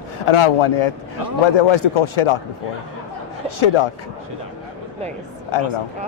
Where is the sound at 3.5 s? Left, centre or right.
Left.